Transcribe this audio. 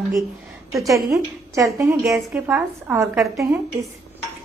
तो चलिए चलते हैं गैस के पास और करते हैं इस।